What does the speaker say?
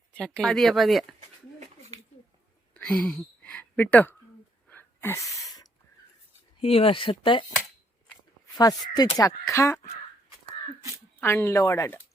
ചക്ക പതിയെ പതിയെ വിട്ടോ. യെസ്. ഈ വർഷത്തെ ഫസ്റ്റ് ചക്ക അൺലോഡഡ്.